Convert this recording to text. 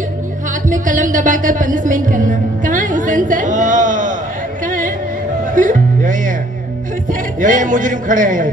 हाथ में कलम दबाकर पनिशमेंट करना। कहाँ है हुसैन सर? कहाँ है? यही है, यही मुजरिम खड़े हैं।